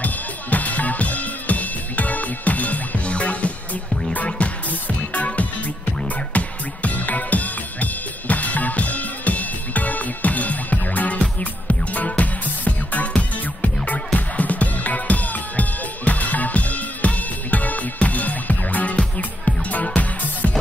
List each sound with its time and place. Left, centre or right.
0.0 s drum kit: left
4.6 s music: left